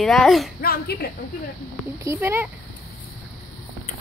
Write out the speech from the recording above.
That. No, I'm keeping it. I'm keeping it. You keeping it?